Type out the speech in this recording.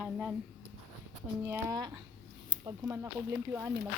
Unya pag human ako limpyo ani mag.